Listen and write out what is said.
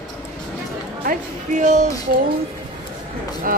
I feel both.